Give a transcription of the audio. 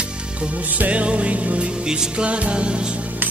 Como o céu em noites claras.